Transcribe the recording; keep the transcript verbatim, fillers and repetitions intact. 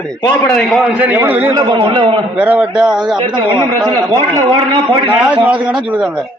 கோபப்படாதீங்க, கோவம். சரி, நீங்க உள்ள போங்க, உள்ள போங்க. வேற வட்ட அது அப்படிதான். ஒண்ணும் பிரச்சனை இல்ல. கோர்ட்ல ஓடுனா போட்டி நடக்கும். வளர்த்துக்கானா சொல்லுதாங்க.